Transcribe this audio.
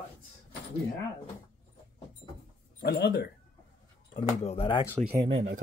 But we have another amiibo that actually came in a